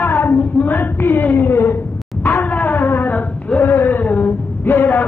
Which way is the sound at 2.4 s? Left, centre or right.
Left.